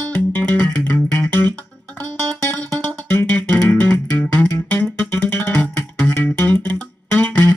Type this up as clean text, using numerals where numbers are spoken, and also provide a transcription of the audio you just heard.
(no speech)